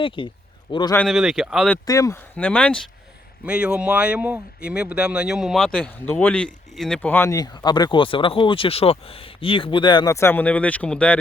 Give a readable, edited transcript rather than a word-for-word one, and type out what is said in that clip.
Урожай невеликий, але тим не менш ми його маємо і ми будемо на ньому мати доволі і непогані абрикоси. Враховуючи, що їх буде на цьому невеличкому дереві.